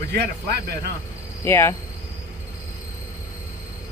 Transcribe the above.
But you had a flatbed, huh? Yeah.